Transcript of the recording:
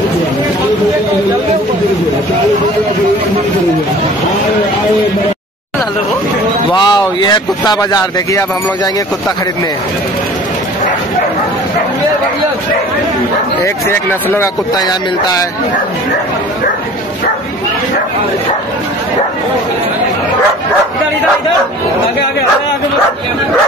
वाह, ये है कुत्ता बाजार। देखिए अब हम लोग जाएंगे कुत्ता खरीदने। एक से एक नस्लों का कुत्ता यहाँ मिलता है। इधर इधर इधर आगे आगे आगे।